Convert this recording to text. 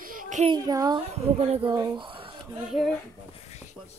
Okay, now we're gonna go over here.